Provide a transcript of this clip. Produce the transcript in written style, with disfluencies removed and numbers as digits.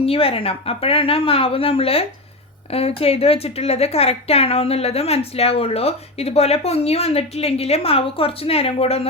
പൊങ്ങി വരണം. അപ്പോഴാണ് മാവ് നമ്മൾ ചെയ്ത് വെച്ചിട്ടുള്ളത് കറക്റ്റ് ആണോ എന്നുള്ളത് മനസ്സിലാവുള്ളൂ. ഇതുപോലെ പൊങ്ങി വന്നിട്ടില്ലെങ്കിൽ മാവ് കുറച്ച് നേരം കൂടെ ഒന്ന്